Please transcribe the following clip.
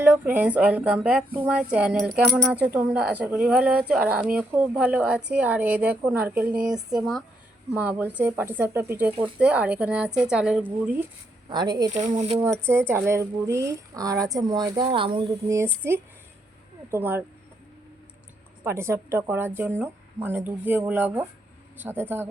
Hello friends, welcome back to my channel. কেমন আছো তোমরা? আশা করি ভালো আছো, আর আমিও খুব ভালো আছি। আর এই দেখো নারকেল নিয়ে এসছে মা। মা বলছে পাটিসাপটা পিঠে করতে। আর এখানে আছে চালের গুঁড়ি, আর এটার মধ্যেও আছে চালের গুঁড়ি, আর আছে ময়দা, আর আমুল দুধ নিয়ে এসেছি তোমার পাটিসাপটা করার জন্য, মানে দুধ দিয়ে গোলাবো। সাথে থাকো।